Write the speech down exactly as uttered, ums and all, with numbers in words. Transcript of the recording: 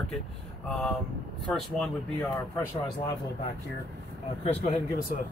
Um, first one would be our pressurized live well back here. Uh, Chris, go ahead and give us a